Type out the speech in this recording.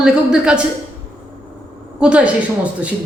লেখকদের কাছে? কোথায় সেই সমস্ত?